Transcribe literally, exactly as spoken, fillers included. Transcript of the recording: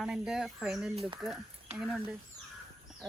ആണ് എന്റെ final look. എങ്ങനെയുണ്ട്?